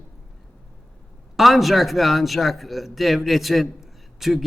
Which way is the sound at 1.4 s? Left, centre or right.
Centre.